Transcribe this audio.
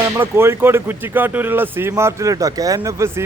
നമ്മളെ കോഴിക്കോട് കുറ്റിക്കാട്ടൂരുള്ള സി മാർട്ടിൽ കേട്ടോ, KNF C.